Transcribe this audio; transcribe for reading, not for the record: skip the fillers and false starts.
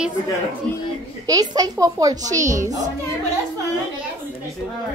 He's thankful for cheese. Okay, but that's fine.